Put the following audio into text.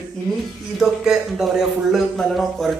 ഇനി ഇതൊക്കെ എന്താ പറയുക, ഫുള്ള് നല്ലോണം.